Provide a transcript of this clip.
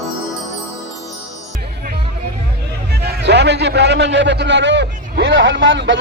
స్వామీజీ ప్రారంభం చేయబోతున్నారు. వీర హనుమాన్.